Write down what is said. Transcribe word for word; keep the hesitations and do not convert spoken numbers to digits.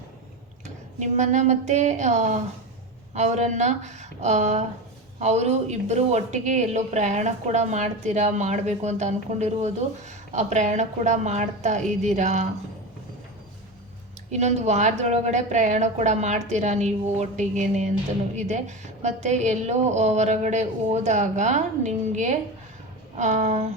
ನಿಮ್ಮನ್ನು ಮತ್ತು ಅವರನ್ನು ಅವರು ಇಬ್ಬರು ಒಟ್ಟಿಗೆ ಎಲ್ಲೋ ಪ್ರಯಾಣ ಕೂಡ ಮಾಡ್ತೀರಾ, ಮಾಡಬೇಕು ಅಂತ ಅಂದ್ಕೊಂಡಿರುವುದು ಆ ಪ್ರಯಾಣ ಕೂಡ ಮಾಡ್ತಾ ಇದ್ದೀರಾ. ಇನ್ನೊಂದು ವಾರದೊಳಗಡೆ ಪ್ರಯಾಣ ಕೂಡ ಮಾಡ್ತೀರಾ ನೀವು ಒಟ್ಟಿಗೇನೆ ಅಂತಲೂ ಇದೆ. ಮತ್ತು ಎಲ್ಲೋ ಹೊರಗಡೆ ಹೋದಾಗ ನಿಮಗೆ.